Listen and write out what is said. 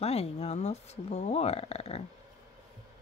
Lying on the floor.